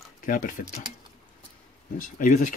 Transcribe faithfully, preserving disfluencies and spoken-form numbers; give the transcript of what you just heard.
Queda perfecto. ¿Ves? Hay veces que